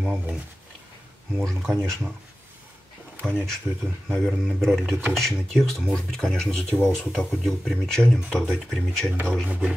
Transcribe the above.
Могу. Можно, конечно, понять, что это, наверное, набирали для толщины текста. Может быть, конечно, затевалось вот так вот делать примечания, но тогда эти примечания должны были.